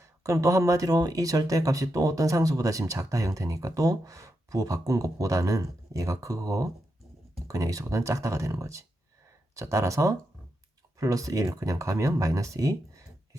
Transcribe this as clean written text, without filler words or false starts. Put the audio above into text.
그럼 또 한마디로 이 절대값이 또 어떤 상수보다 지금 작다 형태니까 또 부호 바꾼 것보다는 얘가 크고 그냥 이 수보다는 작다가 되는 거지. 자, 따라서 플러스 1 그냥 가면 마이너스 2.